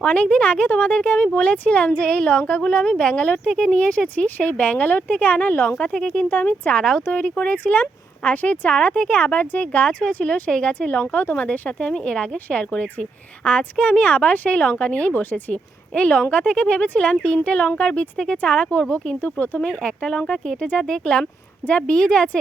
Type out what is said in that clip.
অনেকদিন আগে তোমাদেরকে আমি বলেছিলাম যে এই লঙ্কাগুলো আমি ব্যাঙ্গালোর থেকে নিয়ে এসেছি। সেই ব্যাঙ্গালোর থেকে আনা লঙ্কা থেকে কিন্তু আমি চারাও তৈরি করেছিলাম, আর সেই চারা থেকে আবার যে গাছ হয়েছিল সেই গাছের লঙ্কাও তোমাদের সাথে আমি এর আগে শেয়ার করেছি। আজকে আমি আবার সেই লঙ্কা নিয়েই বসেছি। এই লঙ্কা থেকে ভেবেছিলাম তিনটে লঙ্কার বীজ থেকে চারা করব, কিন্তু প্রথমেই একটা লঙ্কা কেটে যা দেখলাম, যা বীজ আছে।